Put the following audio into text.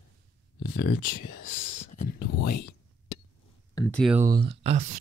virtuous and wait until after.